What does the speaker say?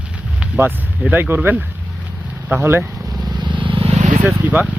বাস এটাই করবেন, তাহলে বিশেষ কৃপা।